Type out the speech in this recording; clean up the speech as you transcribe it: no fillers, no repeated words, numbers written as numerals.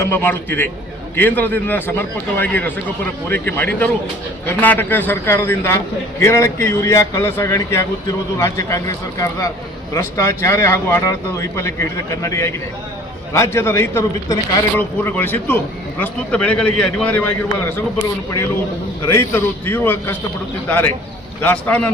ವಿಳಂಬ ಮಾಡುತ್ತಿದೆ. ಕೇಂದ್ರದಿಂದ ಸಮರ್ಪಕವಾಗಿ ರಸಗೊಬ್ಬರ ಪೂರೈಕೆ ಮಾಡಿದ್ದರೂ ಕರ್ನಾಟಕ ಸರ್ಕಾರದಿಂದ ಕೇರಳಕ್ಕೆ ಯೂರಿಯಾ ಕಳ್ಳಸಾಗಾಣಿಕೆಯಾಗುತ್ತಿರುವುದು ರಾಜ್ಯ ಕಾಂಗ್ರೆಸ್ ಸರ್ಕಾರದ ಭ್ರಷ್ಟಾಚಾರ ಹಾಗೂ ಆಡಳಿತದ ವೈಫಲ್ಯಕ್ಕೆ ಹಿಡಿದ ಕನ್ನಡಿಯಾಗಿದೆ. ರಾಜ್ಯದ ರೈತರು ಬಿತ್ತನೆ ಕಾರ್ಯಗಳು ಪೂರ್ಣಗೊಳಿಸಿದ್ದು, ಪ್ರಸ್ತುತ ಬೆಳೆಗಳಿಗೆ ಅನಿವಾರ್ಯವಾಗಿರುವ ರಸಗೊಬ್ಬರವನ್ನು ಪಡೆಯಲು ರೈತರು ತೀವ್ರ ಕಷ್ಟಪಡುತ್ತಿದ್ದಾರೆ. ದಾಸ್ತಾನನ್ನು.